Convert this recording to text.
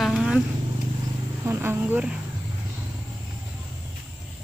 Pohon anggur.